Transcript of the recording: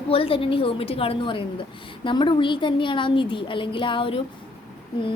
അതുപോലെ തന്നെയാണ് ഈ ഹെർമിറ്റ് കാർഡെന്ന് പറയുന്നത്. നമ്മുടെ ഉള്ളിൽ തന്നെയാണ് ആ നിധി, അല്ലെങ്കിൽ ആ ഒരു.